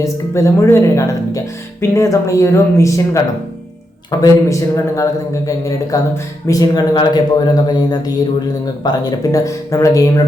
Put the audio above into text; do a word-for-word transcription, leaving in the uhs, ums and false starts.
Skip ചെയ്ത് മുഴുവനായി കാണാൻ ശ്രമിക്കുക. പിന്നെ നമ്മൾ ഈ ഒരു മിഷൻ കാണും. അപ്പോൾ ഈ മിഷൻ ഗണ്ണുകളൊക്കെ നിങ്ങൾക്ക് എങ്ങനെ എടുക്കാമെന്നും മിഷൻ ഗണ്ണുകളൊക്കെ എപ്പോൾ വരുമെന്നൊക്കെ ഞാൻ ഇതിനകത്ത് ഈ ഒരു വീഡിയോയിൽ നിങ്ങൾക്ക് പറഞ്ഞുതരാം. പിന്നെ നമ്മളെ ഗെയിമിലോട്ട്.